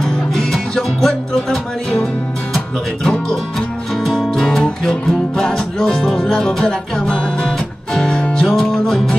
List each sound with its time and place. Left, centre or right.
0.0 s music: centre
8.5 s music: centre